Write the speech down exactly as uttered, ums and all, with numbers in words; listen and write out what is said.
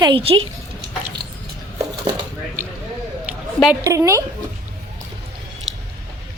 कायची बॅटरी नाही.